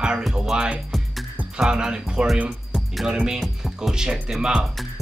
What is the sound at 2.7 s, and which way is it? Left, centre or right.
Music, centre.